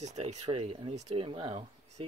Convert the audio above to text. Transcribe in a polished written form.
This is day 3 and he's doing well. He's